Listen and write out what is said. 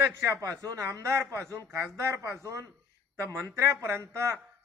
अध्यक्षापासून, आमदारपासून, खासदारपासून तर मंत्र्यापर्यंत.